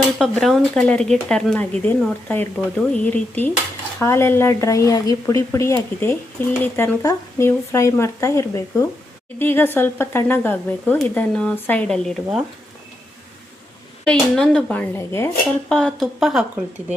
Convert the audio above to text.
ಸ್ವಲ್ಪ brown ಕಲರ್ಗೆ turn ಆಗಿದೆ, ನೋಡ್ತಾ ಇರ್ಬೋದು. ಈ ರೀತಿ ಹಾಲೆಲ್ಲ ಡ್ರೈ ಆಗಿ ಪುಡಿ ಪುಡಿಯಾಗಿದೆ. ಇಲ್ಲಿ ತನಕ ನೀವು ಫ್ರೈ ಮಾಡ್ತಾ ಇರಬೇಕು. ಇದೀಗ ಸ್ವಲ್ಪ ತಣ್ಣಗಾಗಬೇಕು. ಇದನ್ನು ಸೈಡಲ್ಲಿಡುವ. ಇನ್ನೊಂದು ಬಾಣಲೆಗೆ ಸ್ವಲ್ಪ ತುಪ್ಪ ಹಾಕ್ಕೊಳ್ತಿದ್ದೇನೆ.